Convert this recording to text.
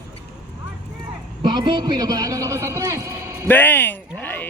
Babo, pinabayaan na naman sa tres. Bang! Ay.